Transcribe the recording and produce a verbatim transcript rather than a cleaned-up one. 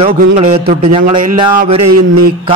രോഗങ്ങളെ തൊട്ട് ഞങ്ങളെല്ലാവരെയും നീ.